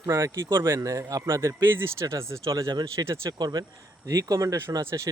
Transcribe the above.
আপনারা কি করবেন, আপনাদের পেজ স্ট্যাটাসে চলে যাবেন, সেটা চেক করবেন, রিকমেন্ডেশন আছে।